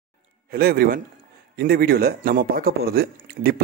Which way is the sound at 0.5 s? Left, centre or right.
Right.